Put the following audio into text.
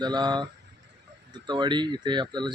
आपल्याला दत्तवाडी इथे आपल्याला.